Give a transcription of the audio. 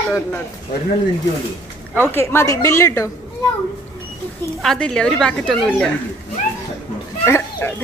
Okay മതി, ബില്ലിട്ടോ. അതില്ല, ഒരു പാക്കറ്റ് ഒന്നുമില്ല.